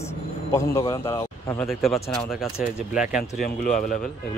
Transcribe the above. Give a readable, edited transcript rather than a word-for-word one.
পছন্দ করেন তারা আপনারা দেখতে পাচ্ছেন আমাদের কাছে যে ব্ল্যাক অ্যান্থুরিয়ামগুলো অ্যাভেলেবেল। এগুলো।